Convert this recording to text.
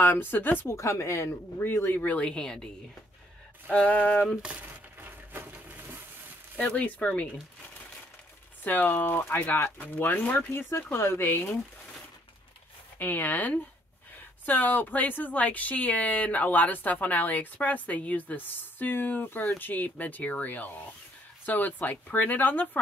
So this will come in really, really handy. At least for me. So I got one more piece of clothing. And so places like Shein, a lot of stuff on AliExpress, they use this super cheap material. So it's like printed on the